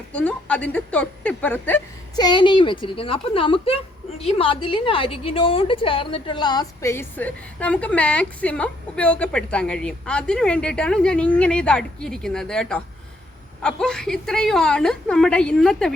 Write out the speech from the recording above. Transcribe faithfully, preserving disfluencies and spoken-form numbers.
നിർത്തുന്നു. അതിന്റെ തൊട്ടിപ്പുറത്ത് ചേനയും വെച്ചിരിക്കുന്നു. അപ്പം നമുക്ക് ഈ മതിലിന് അരികിനോട് ചേർന്നിട്ടുള്ള ആ സ്പേസ് നമുക്ക് മാക്സിമം ഉപയോഗപ്പെടുത്താൻ കഴിയും. അതിന് വേണ്ടിയിട്ടാണ് ഞാൻ ഇങ്ങനെ ഇത് അടുക്കിയിരിക്കുന്നത് കേട്ടോ. അപ്പോൾ ഇത്രയുമാണ് നമ്മുടെ ഇന്നത്തെ.